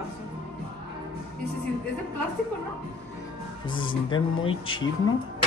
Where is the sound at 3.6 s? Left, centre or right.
Centre.